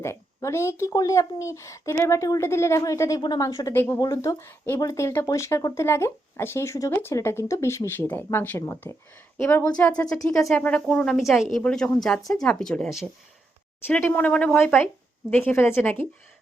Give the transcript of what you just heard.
দেয়। বলে, এ কী করলে আপনি, তেলের বাটি উল্টে দিলেন, এখন এটা দেখবো না মাংসটা দেখবো বলুন তো? এই বলে তেলটা পরিষ্কার করতে লাগে, আর সেই সুযোগে ছেলেটা কিন্তু বিষ মিশিয়ে দেয় মাংসের মধ্যে। এবার বলছে, আচ্ছা আচ্ছা ঠিক আছে, আপনারা করুন, আমি যাই। এই বলে যখন যাচ্ছে, ঝাঁপি চলে আসে। ছেলেটি মনে মনে ভয় পায়, দেখে ফেলেছে নাকি।